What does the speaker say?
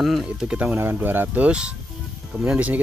Itu kita menggunakan 200. Kemudian di sini.